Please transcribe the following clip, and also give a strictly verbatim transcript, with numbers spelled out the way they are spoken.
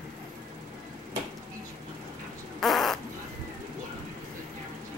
Each one is absolutely one hundred percent guaranteed.